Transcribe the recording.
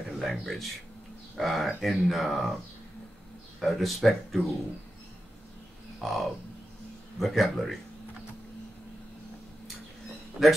Language in respect to vocabulary. Let's